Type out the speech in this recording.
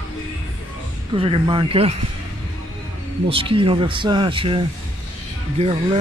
Cos'è che manca? Moschino, Versace, Guerlain.